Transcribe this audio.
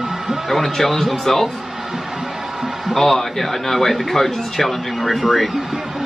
They want to challenge themselves? Oh, okay, I know, wait, the coach is challenging the referee.